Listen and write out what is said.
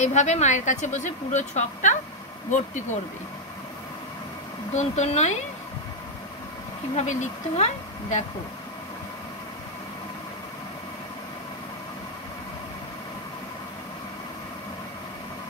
এইভাবে মায়ের কাছে বসে পুরো ছকটা ভর্তি করবে। দন্তন্বয়ে কিভাবে লিখতে হয় দেখো।